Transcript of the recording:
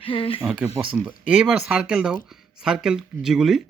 ওকে, পছন্দ। এইবার সার্কেল দাও, সার্কেল যেগুলি।